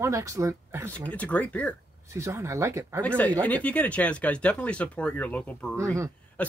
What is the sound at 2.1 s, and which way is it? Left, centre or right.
Speech, centre.